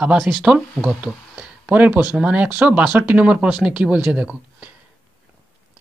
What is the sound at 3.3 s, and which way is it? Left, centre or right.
Speech, centre.